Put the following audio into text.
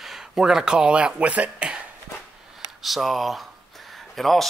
We're going to call that with it. So it also